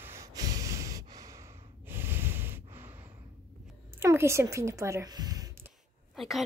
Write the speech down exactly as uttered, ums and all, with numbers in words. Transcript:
I'm gonna get some peanut butter. I got.